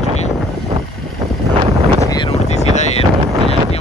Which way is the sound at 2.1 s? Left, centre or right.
Left.